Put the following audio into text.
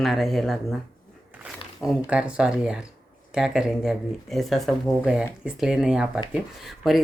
आहे लग्न. ओमकार, सॉरी यार, क्या करेंगे, अभी ऐसा सब हो गया, इसलिए नहीं आ पाती हूँ. और.